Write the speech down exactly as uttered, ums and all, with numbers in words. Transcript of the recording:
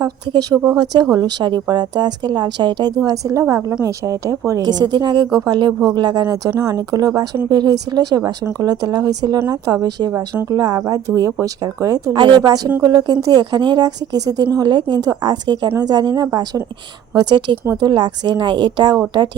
সব থেকে শুভ হচ্ছে হলুদ শাড়ি পরা। তো আজকে লাল শাড়িটাই ধোয়া ছিল, ভাবলাম এই শাড়িটাই পরে। কিছুদিন আগে গোপালে ভোগ লাগানোর জন্য অনেকগুলো বাসন বের হয়েছিল, সে বাসনগুলো তোলা হয়েছিল না, তবে সেই বাসনগুলো আবার ধুয়ে পরিষ্কার করে তুলে। আর এই বাসনগুলো কিন্তু এখানেই রাখছি কিছুদিন হলে, কিন্তু আজকে কেন জানি না বাসন হচ্ছে ঠিক মতো লাগছে না, এটা ওটা।